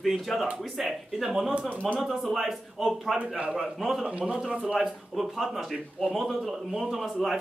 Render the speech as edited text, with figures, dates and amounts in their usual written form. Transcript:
Each other. We say in the monotonous lives of private, monotonous lives of a partnership or monotonous lives.